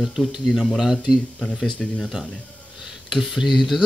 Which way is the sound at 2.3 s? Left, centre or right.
Centre.